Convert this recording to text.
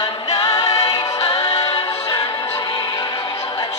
Night's uncertainty.